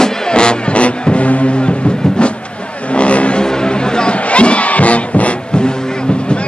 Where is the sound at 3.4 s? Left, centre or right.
Left.